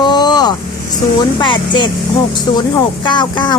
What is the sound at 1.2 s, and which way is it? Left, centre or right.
A woman's voice, centre.